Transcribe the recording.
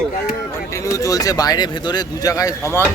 Continue চলছে, বাইরে ভেতরে দু জায়গায় সমান।